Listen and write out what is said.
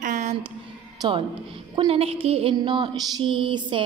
And told. كنا نحكي إنه she said.